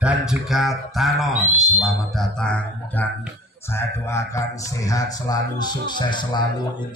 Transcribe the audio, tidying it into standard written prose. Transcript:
Dan juga Tanon, selamat datang dan saya doakan sehat selalu, sukses selalu.